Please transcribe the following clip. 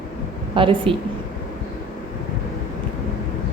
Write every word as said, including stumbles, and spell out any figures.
அரிசி.